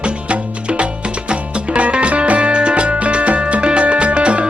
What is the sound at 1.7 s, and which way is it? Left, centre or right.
Music, right.